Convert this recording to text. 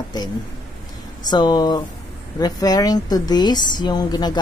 Natin. So, referring to this, yung ginagamit